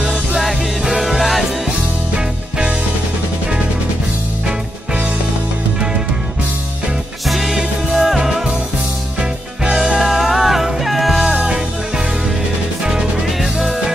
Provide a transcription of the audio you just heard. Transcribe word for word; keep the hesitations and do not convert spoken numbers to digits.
The blackened horizon. She floats along down the crystal river.